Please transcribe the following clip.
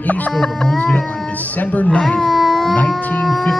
East over Honesdale on December 9th, 1950.